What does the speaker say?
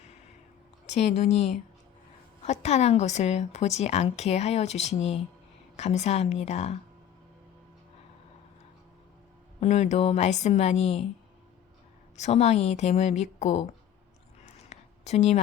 제 눈이 허탄한 것을 보지 않게 하여 주시니 감사합니다. 오늘도 말씀만이 소망이 됨을 믿고 주님.